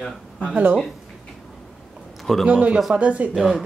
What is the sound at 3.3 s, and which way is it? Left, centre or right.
Speech, centre.